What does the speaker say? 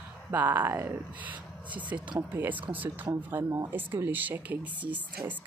Bah, si c'est trompé, est-ce qu'on se trompe vraiment? Est-ce que l'échec existe? Est-ce